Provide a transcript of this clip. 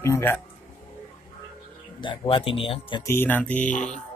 Enggak kuat ini ya. Jadi nanti.